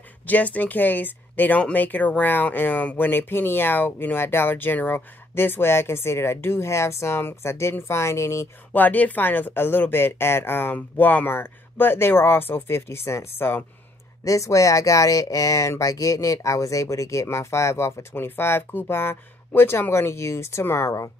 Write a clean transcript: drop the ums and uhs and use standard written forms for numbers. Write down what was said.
Just in case they don't make it around, and when they penny out, you know, at Dollar General, this way I can say that I do have some, because I didn't find any. Well, I did find a little bit at Walmart, but they were also 50 cents. So this way I got it, and by getting it, I was able to get my 5 off of 25 coupon, which I'm going to use tomorrow.